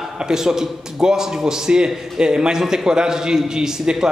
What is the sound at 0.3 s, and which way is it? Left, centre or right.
A man's voice, centre.